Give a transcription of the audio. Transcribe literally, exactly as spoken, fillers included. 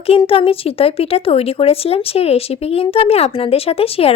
কিন্তু আমি চিতই পিঠা তৈরি করেছিলাম, সেই রেসিপি কিন্তু আমি আপনাদের সাথে শেয়ার।